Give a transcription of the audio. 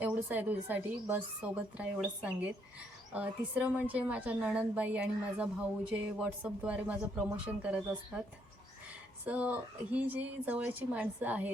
एवढंच आहे तुझ्यासाठी, बस सोबत राहा एवढंच सांगेन. तिसरं म्हणजे माझ्या नणंदबाई आणि माझा भाऊ, जे व्हॉट्सअपद्वारे माझं प्रमोशन करत असतात. सो ही जी जवळची माणसं आहेत.